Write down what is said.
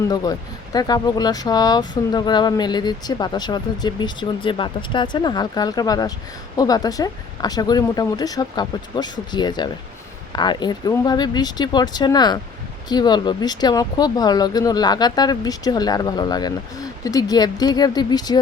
করে। তাই কাপড়গুলো সব সুন্দর করে আবার মেলে দিচ্ছি। বাতাসে বাতাস যে বৃষ্টির মধ্যে যে বাতাসটা আছে না, হালকা হালকা বাতাস, ও বাতাসে আশা করি মোটামুটি সব কাপড় চোপড় শুকিয়ে যাবে। আর এরকমভাবে বৃষ্টি পড়ছে না, কি বলবো, বৃষ্টি আমার খুব ভালো লাগে, কিন্তু লাগাতার বৃষ্টি হলে আর ভালো লাগে না। যদি গ্যাপ দিয়ে গ্যাপ দিয়ে বৃষ্টি হয়।